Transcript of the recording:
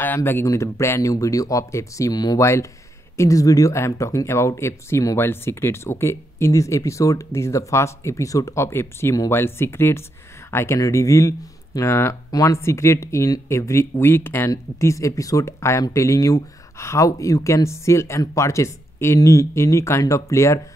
I am back again with a brand new video of FC Mobile. In this video, I am talking about FC Mobile Secrets. Okay, in this episode, this is the first episode of FC Mobile Secrets. I can reveal one secret in every week, and this episode I am telling you how you can sell and purchase any kind of player.